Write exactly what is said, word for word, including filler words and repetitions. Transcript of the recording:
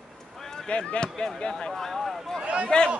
唔驚唔驚唔驚唔驚，係唔驚。